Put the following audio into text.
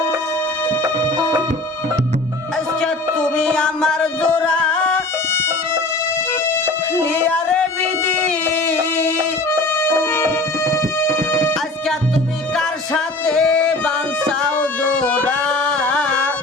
আজকে তুমি আমার জোড়া নিয়ারে বিধি, আজকে তুমি কার সাথে বানসাও জোড়া?